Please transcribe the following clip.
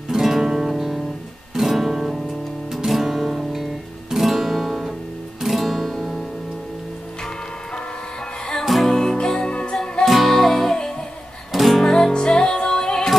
And we can deny it as much as we